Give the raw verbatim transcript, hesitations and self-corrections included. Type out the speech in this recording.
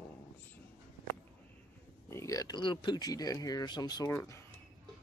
You got the little poochie down here of some sort.